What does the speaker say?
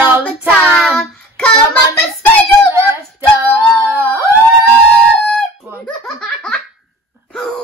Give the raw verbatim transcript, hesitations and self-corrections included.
All the time. Come up and spend your last dime. Go on.